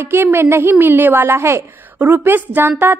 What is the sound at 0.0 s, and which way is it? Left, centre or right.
A woman's voice, right.